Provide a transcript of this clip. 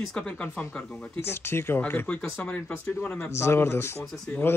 इसका फिर कंफर्म कर दूंगा, ठीक है। ठीक है, अगर कोई कस्टमर इंटरेस्टेड हुआ ना, मैं बता दूंगा कि कौन सा सेल।